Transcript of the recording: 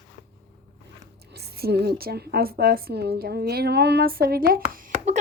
Silmeyeceğim. Asla silmeyeceğim. Yorum olmazsa bile bu.